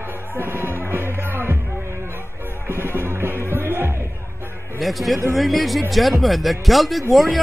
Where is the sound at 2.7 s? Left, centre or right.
Right.